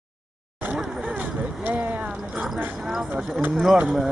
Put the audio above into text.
Ja, maar dat lijkt wel. Dat is een enorme.